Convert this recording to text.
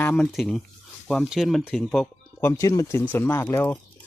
ำมันถึง ความชื้นมันถึงพอความชื้นมันถึงส่วนมากแล้ว